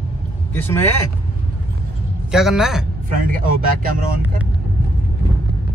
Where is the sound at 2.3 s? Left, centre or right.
Centre.